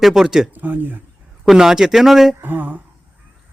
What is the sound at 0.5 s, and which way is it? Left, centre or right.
Speech, right.